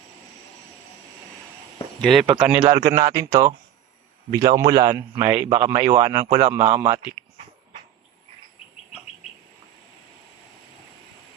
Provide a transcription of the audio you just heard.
Kasi pagka nilarga natin to, biglang umulan, baka maiwanan ko lang mga kamatik.